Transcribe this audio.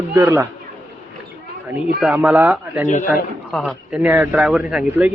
घग्गरला. आणि इथं आम्हाला त्यांनी ड्रायव्हरने सांगितलं की.